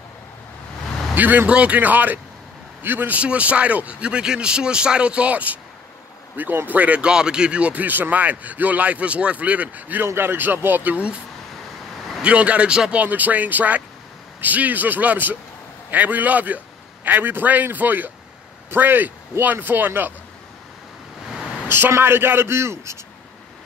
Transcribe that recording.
You've been brokenhearted. You've been suicidal. You've been getting suicidal thoughts. We're going to pray that God will give you a peace of mind. Your life is worth living. You don't got to jump off the roof. You don't got to jump on the train track. Jesus loves you, and we love you, and we praying for you. Pray one for another. Somebody got abused.